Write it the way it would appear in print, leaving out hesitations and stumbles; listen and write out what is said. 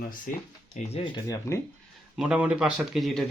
এই যে এটা দিয়ে আপনি মোটামুটি 5-7 কেজি এটা।